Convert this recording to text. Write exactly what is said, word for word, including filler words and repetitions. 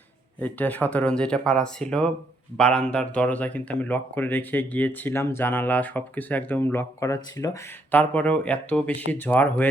এটা শতরঞ্জি এটা পাড়া ছিল। বারান্দার দরজা কিন্তু আমি লক করে রেখে গিয়েছিলাম, জানালা সব কিছু একদম লক করা ছিল। তারপরেও এত বেশি ঝড় হয়ে।